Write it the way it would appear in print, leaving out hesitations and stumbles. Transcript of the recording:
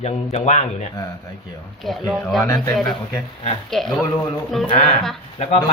ยังว่างอยู่เนี่ย สายเขียว แกะลอง โอเคอ๋อนั่นเต็มแล้วโอเค อ่ะ แกะ รู้รู้รู้ รู้ อ่า ปะ แล้วก็